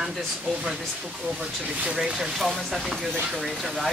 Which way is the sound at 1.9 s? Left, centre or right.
Centre.